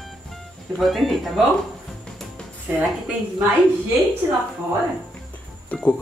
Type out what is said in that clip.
Eu vou atender, tá bom? Será que tem mais gente lá fora?